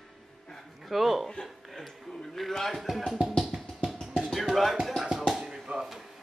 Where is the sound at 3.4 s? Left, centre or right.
Centre.